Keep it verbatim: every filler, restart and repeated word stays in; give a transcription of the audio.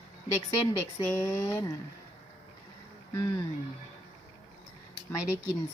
เด็กเส้นเด็กเส้น อืม ไม่ได้กิน